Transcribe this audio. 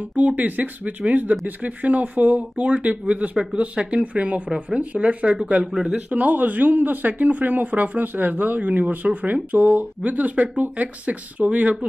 2T6, which means the description of a tooltip with respect to the second frame of reference. So let's try to calculate this. So now assume the second frame of reference as the universal frame. So with respect to X6, so we have to